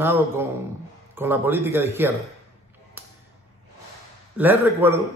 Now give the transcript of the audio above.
Con la política de izquierda. Les recuerdo.